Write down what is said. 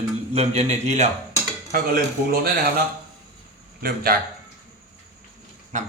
เริ่มเย็นในที่แล้วเขาก็เริ่มปรุงรสได้นะครับเนาะ เริ่มจาก น้ำ